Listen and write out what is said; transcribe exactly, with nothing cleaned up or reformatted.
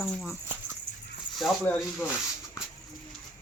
இறங்குவான். ஷாப்பில் இறங்கிட்டோம்.